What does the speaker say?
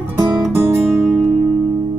(no speech)